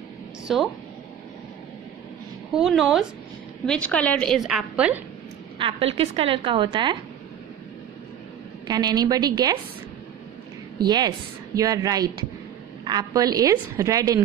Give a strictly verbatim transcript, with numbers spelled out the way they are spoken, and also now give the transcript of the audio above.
So who knows which color is apple? Apple किस colour का होता है? Can anybody guess? Yes, you are right. Apple is red in.